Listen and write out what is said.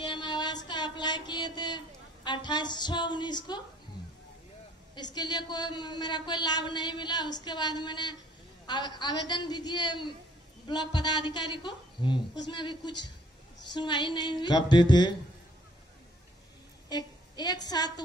PM आवास का apply किए थे 28/6/19 को। इसके लिए कोई मेरा कोई लाभ नहीं मिला। उसके बाद मैंने आवेदन भी दिए ब्लॉक पदाधिकारी को, उसमें भी कुछ सुनवाई नहीं हुई। कब देते? 1/7।